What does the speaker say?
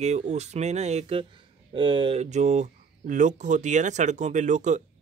उसमें ना एक जो लुक होती है ना सड़कों पे लुक।